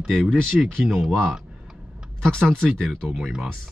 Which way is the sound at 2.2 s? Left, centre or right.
Centre.